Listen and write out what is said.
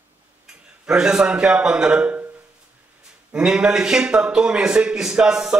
प्रश्न संख्या 15, निम्नलिखित तत्वों में से किसका